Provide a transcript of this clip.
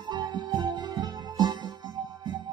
(no speech)